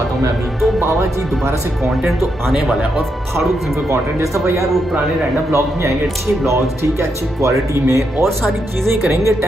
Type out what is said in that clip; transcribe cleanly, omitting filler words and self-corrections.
हूँ मैं अभी। तो बाबा जी दोबारा से कंटेंट तो आने वाला है और फाड़ू किस्म का कंटेंट, जैसा भाई यार वो पुराने रैंडम व्लॉग नहीं आएंगे, अच्छे व्लॉग्स, ठीक है, अच्छी क्वालिटी में और सारी चीज़ें करेंगे।